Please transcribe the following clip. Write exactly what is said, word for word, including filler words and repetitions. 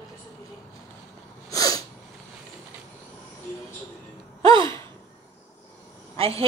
I hate.